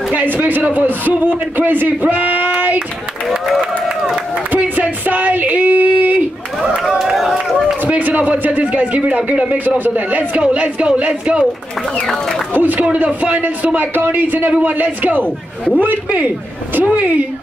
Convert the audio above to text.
Guys, make some for Zubu and Crazy Bright. Prince and Style E. Make some for judges, guys. Give it up, give it up, make some of them. Let's go, let's go, let's go. Who's going to the finals to my count, each and everyone? Let's go. With me, 3.